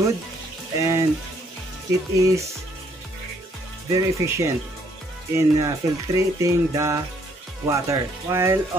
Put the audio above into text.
Good, and it is very efficient in filtrating the water. While